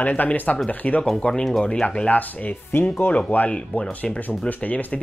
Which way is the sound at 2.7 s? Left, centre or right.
Left.